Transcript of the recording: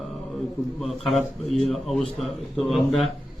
খুব খারাপ অবস্থা। তো আমরা